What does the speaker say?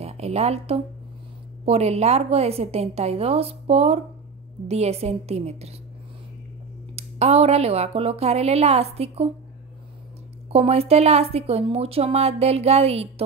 El alto por el largo de 72 por 10 centímetros. Ahora le voy a colocar el elástico. Como este elástico es mucho más delgadito,